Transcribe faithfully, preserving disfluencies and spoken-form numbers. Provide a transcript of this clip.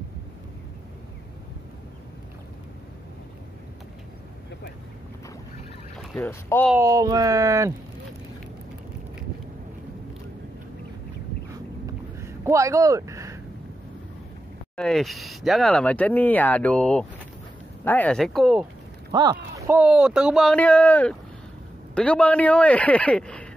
Yes. Oh man. Kuat kot. Eish, janganlah macam ni. Aduh. Naiklah seko. Ha. Oh, terbang dia. Terbang dia weh.